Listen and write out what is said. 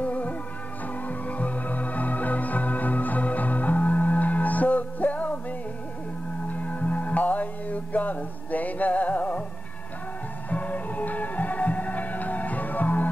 So tell me, are you gonna stay now?